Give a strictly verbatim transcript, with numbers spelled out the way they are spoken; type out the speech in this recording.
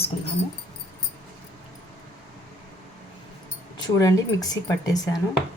వేసుకుందాము. చూడండి, మిక్సీ పట్టేశాను.